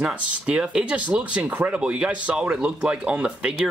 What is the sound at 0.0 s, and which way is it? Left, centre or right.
Speech, centre.